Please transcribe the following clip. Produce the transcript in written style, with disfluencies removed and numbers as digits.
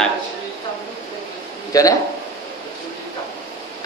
Macam mana?